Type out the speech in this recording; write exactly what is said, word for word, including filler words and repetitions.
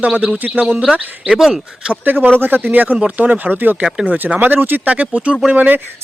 আমাদের উচিত না বন্ধুরা। এবং সবথেকে বড় কথা, তিনি এখন বর্তমানে ভারতীয় ক্যাপ্টেন হয়েছেন, আমাদের উচিত তাকে প্রচুর পরিমাণে।